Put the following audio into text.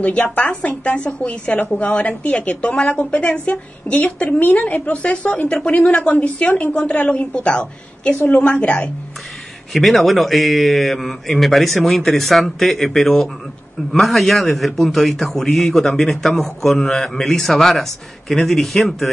Ya pasa a instancia judicial o juzgado de garantía que toma la competencia y ellos terminan el proceso interponiendo una condición en contra de los imputados, que eso es lo más grave. Jimena, bueno, me parece muy interesante, pero más allá desde el punto de vista jurídico, también estamos con Melissa Varas, quien es dirigente.